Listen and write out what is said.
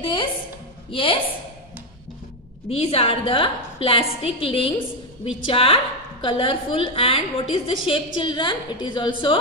This? Yes. These are the plastic links which are colorful, and what is the shape, children? It is also